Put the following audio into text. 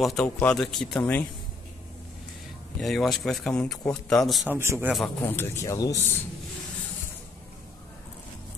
Cortar o quadro aqui também. E aí eu acho que vai ficar muito cortado, sabe? Deixa eu gravar contra aqui a luz.